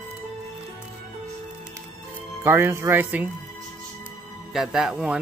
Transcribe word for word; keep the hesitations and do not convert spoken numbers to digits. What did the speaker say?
Guardians Rising. Got that one.